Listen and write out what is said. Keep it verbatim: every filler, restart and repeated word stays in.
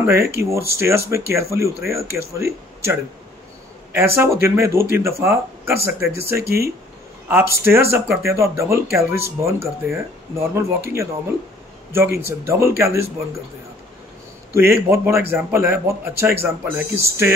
रहे कि वो स्टेयर्स पे केयरफुली उतरे और केयरफुली चढ़े। ऐसा वो दिन में दो तीन दफ़ा कर सकते हैं, जिससे कि आप स्टेयर्स जब करते हैं तो आप double calories burn करते हैं, नॉर्मल वॉकिंग या नॉर्मल जॉगिंग से double calories burn करते हैं आप। तो ये एक बहुत बड़ा एग्जाम्पल है, बहुत अच्छा एग्जाम्पल है कि स्टेयर।